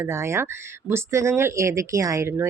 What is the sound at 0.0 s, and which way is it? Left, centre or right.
A woman's voice, right.